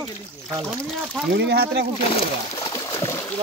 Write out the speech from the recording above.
मुड़ी में हाथ रखो क्या।